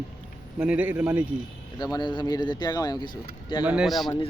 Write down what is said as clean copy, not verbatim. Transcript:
মানে এটার মানে কি? এটা মানে আমি এটা যে টাকা কামাই কিছু টাকা মানে পরে আমার।